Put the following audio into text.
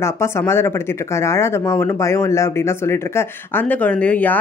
அப்பா சமாதானப்படுத்திட்டு இருக்காரு. அழாதம்மா, ஒன்றும் பயம் இல்லை அப்படின்னா சொல்லிட்டு இருக்க அந்த குழந்தையும் யார்